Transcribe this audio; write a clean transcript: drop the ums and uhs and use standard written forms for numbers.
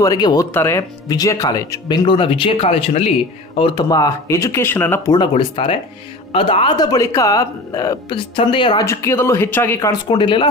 ವರೆಗೆ ಓದ್ತಾರೆ. ವಿಜಯ ಕಾಲೇಜ್, ಬೆಂಗಳೂರಿನ ವಿಜಯ ಕಾಲೇಜಿನಲ್ಲಿ ಅವರು ತಮ್ಮ ಎಜುಕೇಶನ್ ಅನ್ನು ಪೂರ್ಣಗೊಳಿಸ್ತಾರೆ. ಅದಾದ ಬಳಿಕ ತಂದೆಯ ರಾಜಕೀಯದಲ್ಲೂ ಹೆಚ್ಚಾಗಿ ಕಾಣಿಸ್ಕೊಂಡಿರಲಿಲ್ಲ.